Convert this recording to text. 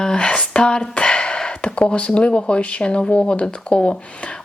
Старт такого особливого ще нового додатково.